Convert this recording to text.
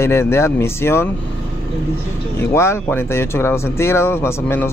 Aire de admisión igual, 48 grados centígrados, más o menos.